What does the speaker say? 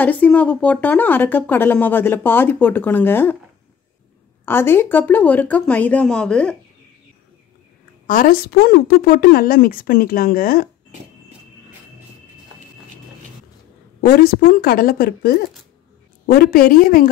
அரிசி மாவு போட்டோன்னா அரை கப் கடலை மாவு அதில் பாதி போட்டுக்கணுங்க. அதே கப்பில் 1 கப் மைதா மாவு, அரை ஸ்பூன் உப்பு போட்டு நல்லா மிக்ஸ் பண்ணிக்கலாங்க. 1 ஸ்பூன் கடலைப்பருப்பு, ஒரு பெரிய வெங்காயம்.